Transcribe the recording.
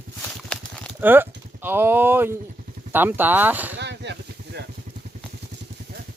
เออโอ้ยตำตา ได้เสียบไปติดเนี่ย